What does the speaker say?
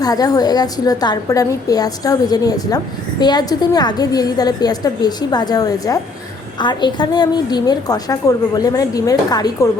ভাজা হয়ে গেছিলো, তারপরে আমি পেঁয়াজটাও ভেজে নিয়েছিলাম। পেঁয়াজ যদি আমি আগে দিয়ে দিই তাহলে পেঁয়াজটা বেশি ভাজা হয়ে যায়। আর এখানে আমি ডিমের কষা করবো বলে, মানে ডিমের কারি করবো।